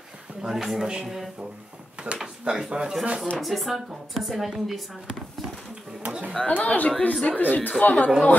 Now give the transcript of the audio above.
Ah, les vieilles machines. T'arrives pas à la tirer? 50, c'est 50. Ça, c'est la ligne des 50. Elle est coincée. Ah non, j'ai décousu trop maintenant.